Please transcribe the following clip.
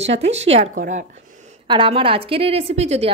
সাথে শেয়ার করার। আর আমার আজকের এই রেসিপি যদি